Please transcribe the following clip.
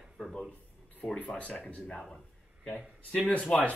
For about 45 seconds in that one. Okay. Stimulus wise,